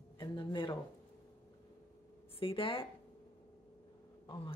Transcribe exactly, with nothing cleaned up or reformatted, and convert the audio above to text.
In the middle. See that? Oh my